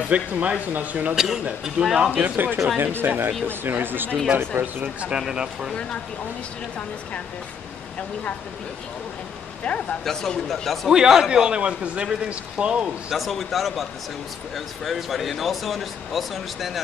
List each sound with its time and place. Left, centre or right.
0.1 s speech: right
1.1 s speech: centre
2.0 s speech: right
5.3 s speech: centre
9.6 s speech: left
10.0 s speech: centre
10.9 s speech: centre
13.1 s speech: centre
14.9 s speech: centre